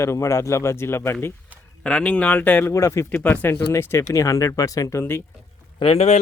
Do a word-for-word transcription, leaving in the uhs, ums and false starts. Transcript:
ఉమ్మడి ఆదిలాబాద్ జిల్లా బండి. రన్నింగ్ నాలుగు టైర్లు కూడా ఫిఫ్టీ పర్సెంట్ ఉన్నాయి. Stepney hundred percent ఉంది. రెండు వేల.